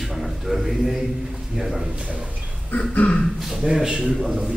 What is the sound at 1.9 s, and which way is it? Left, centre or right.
Speech, right.